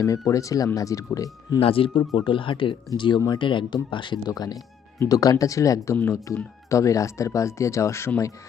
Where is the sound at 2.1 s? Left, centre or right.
Left.